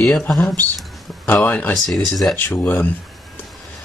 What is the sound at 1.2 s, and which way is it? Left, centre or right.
Speech, left.